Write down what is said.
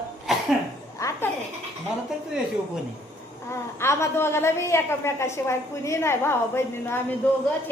आता नाही. मला तर तुझ्याशिवाय कोणी. आम्हा दोघाला बी एकामेकाशिवाय कुणी नाही भावा बहिणीनं, आम्ही दोघंच.